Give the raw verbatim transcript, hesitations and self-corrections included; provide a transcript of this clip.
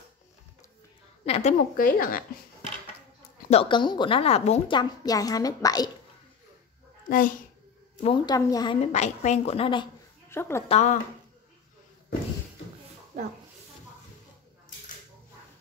Nặng tới một ký lận ạ. Độ cứng của nó là bốn trăm, dài hai mét bảy. Đây, bốn trăm dài hai mét bảy, khoen của nó đây, rất là to. Đó.